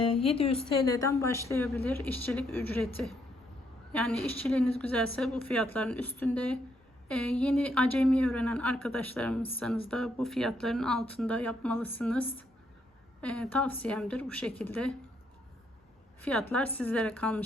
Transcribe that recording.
700 TL'den başlayabilir işçilik ücreti. Yani işçiliğiniz güzelse bu fiyatların üstünde. Yeni acemi öğrenen arkadaşlarımızsanız da bu fiyatların altında yapmalısınız. Tavsiyemdir bu şekilde. Fiyatlar sizlere kalmış.